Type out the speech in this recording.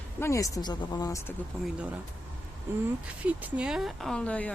No nie jestem zadowolona z tego pomidora. Kwitnie, ale